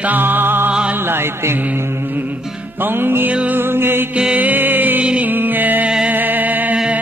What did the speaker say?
Ta lai ting ong il ngei ke ning e.